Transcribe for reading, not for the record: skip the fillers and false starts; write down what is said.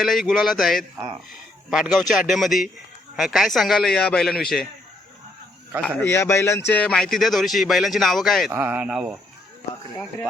बैलही गुलालात आहेत पाटगावच्या अड्ड्यामध्ये. काय सांगाल या बैलांविषयी? काय सांगा? या बैलांचे माहिती द्या थोडीशी. बैलांची नावं काय आहेत? हा, नाव.